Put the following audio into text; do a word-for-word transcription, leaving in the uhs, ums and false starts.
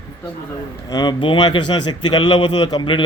భూమాకర్షణ శక్తి కల్లా పోతుంది కంప్లీట్గా.